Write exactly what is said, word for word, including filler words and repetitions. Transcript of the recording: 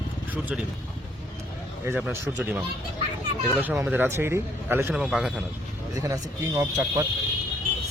সূর্য ডিম, এই যে আপনার সূর্য ডিম আম, এগুলো সব আমাদের রাজশাহীরই কালেকশন এবং বাঘা থানার। যেখানে আছে কিং অফ চাকপাত।